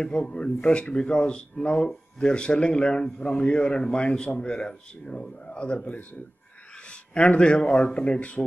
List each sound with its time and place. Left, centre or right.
0.0 s speech: centre